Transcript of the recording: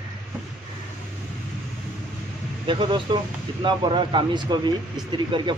देखो दोस्तों, इतना बड़ा कमीज को भी इस्त्री करके।